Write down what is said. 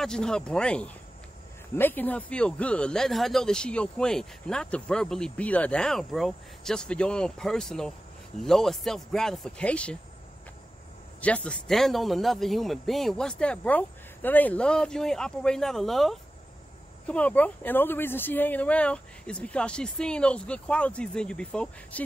Her brain, making her feel good, letting her know that she your queen, not to verbally beat her down, bro, just for your own personal lower self-gratification, just to stand on another human being. What's that, bro? That ain't love. You ain't operating out of love. Come on, bro. And the only reason she hanging around is because she's seen those good qualities in you before. She